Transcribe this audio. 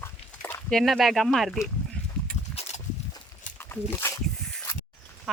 ಎನ್ನ ಬ್ಯಾಗ್ ಅಮ್ಮ ಅರ್ದಿ. ತೂಲೆ.